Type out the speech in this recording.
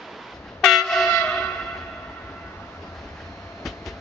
(no speech)